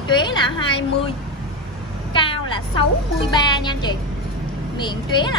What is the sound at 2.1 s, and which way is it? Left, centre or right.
A woman's voice, centre.